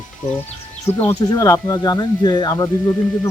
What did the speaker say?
তো সুপ্রিয় মৎস্যজীবীরা, আপনারা জানেন যে আমরা দীর্ঘদিন কিন্তু